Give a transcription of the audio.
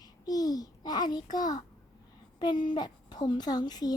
นี่ และอันนี้ก็ เป็นแบบผมสองสี